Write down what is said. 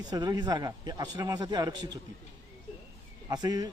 सदर ही जागा ही आश्रमासाठी आरक्षित होती, असंही.